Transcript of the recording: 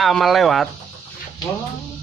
Amal lewat.